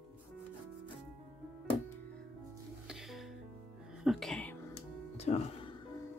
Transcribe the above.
Okay, so.